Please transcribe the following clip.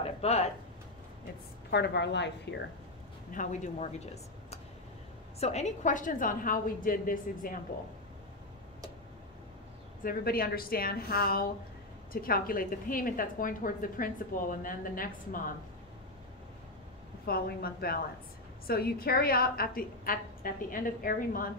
It, but it's part of our life here and how we do mortgages. So any questions on how we did this example? Does everybody understand how to calculate the payment that's going towards the principal and then the next month, the following month balance? So you carry out at the end of every month.